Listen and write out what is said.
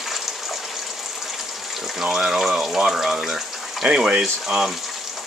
Cooking all that oil, water out of there. Anyways,